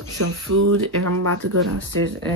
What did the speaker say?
Some food, and I'm about to go downstairs.